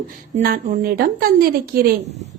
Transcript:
நான் உன்னிடம் தந்திருக்கிறேன்.